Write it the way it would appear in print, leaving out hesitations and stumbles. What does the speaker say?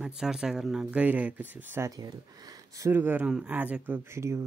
चर्चा गर्न गइरहेको छु। साथीहरू, सुरु गरौँ आजको भिडियो।